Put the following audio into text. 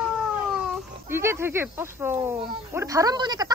이게 되게 예뻤어. 우리 바람 부니까 딱.